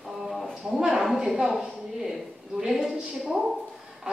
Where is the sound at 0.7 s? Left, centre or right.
Centre.